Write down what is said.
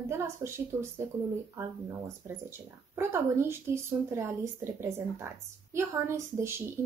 De la sfârșitul secolului al XIX-lea. Protagoniștii sunt realist reprezentați. Johannes, deși